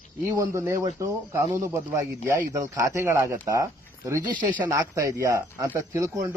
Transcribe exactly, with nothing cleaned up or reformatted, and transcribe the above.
ಈ ಒಂದು ಲೇಔಟು ಕಾನೂನುಬದ್ಧವಾಗಿದೆಯಾ, ಇದ್ರಲ್ಲಿ ಖಾತೆಗಳಾಗತ್ತಾ, ರಿಜಿಸ್ಟ್ರೇಷನ್ ಆಗ್ತಾ ಇದೆಯಾ ಅಂತ ತಿಳ್ಕೊಂಡು.